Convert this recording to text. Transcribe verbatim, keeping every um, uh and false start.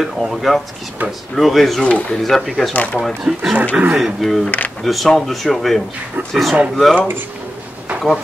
On regarde ce qui se passe. Le réseau et les applications informatiques sont dotés de, de sondes de surveillance. Ces sondes-là, quand